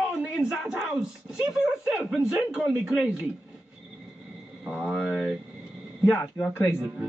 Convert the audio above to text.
In that house. See for yourself and then call me crazy. Yeah, you are crazy.